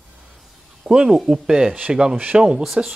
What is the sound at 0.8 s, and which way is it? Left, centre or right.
Speech, centre.